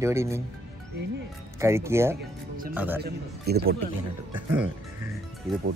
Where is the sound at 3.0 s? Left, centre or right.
Right.